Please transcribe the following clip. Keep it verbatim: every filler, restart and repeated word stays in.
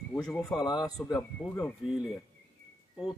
Hoje eu vou falar sobre a bougainvillea, ou